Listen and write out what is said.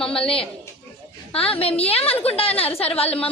మమ్మల్ని. మేము ఏమనుకుంటున్నారు సార్ వాళ్ళు?